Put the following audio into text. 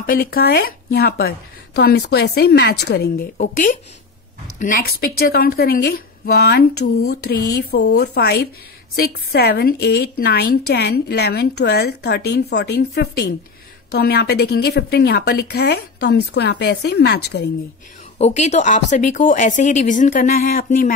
पे लिखा है यहाँ पर, तो हम इसको ऐसे मैच करेंगे। Okay, next picture count करेंगे। 1 2 3 4 5 6 7 8 9 10 11 12 13 14 15। तो हम यहाँ पे देखेंगे 15 यहाँ पर लिखा है, तो हम इसको यहाँ पे ऐसे मैच करेंगे। ओके, तो आप सभी को ऐसे ही रिवीजन करना है अपनी।